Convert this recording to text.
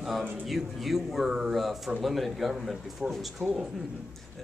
You were for limited government before it was cool.